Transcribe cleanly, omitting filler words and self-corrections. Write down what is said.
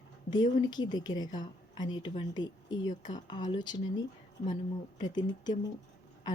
దేవునికి దగ్గరగా అనేటువంటి ఈ యొక్క ఆలోచనని మనము ప్రతినిత్యము.